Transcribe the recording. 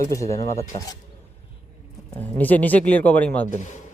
ওই পাশে দেন, ওই মাথারটা নিচে নিচে ক্লিয়ার কভারিং মার দেন।